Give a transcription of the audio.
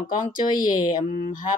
ၵွင်ႈၸူၺ်းယေႇ ဢမ်ႇႁပ်ႉ